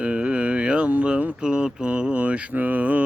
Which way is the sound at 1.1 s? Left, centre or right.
Centre.